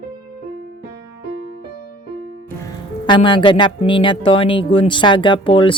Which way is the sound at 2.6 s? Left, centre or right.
Centre.